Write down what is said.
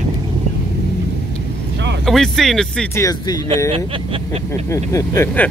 We seen the CTSV, man.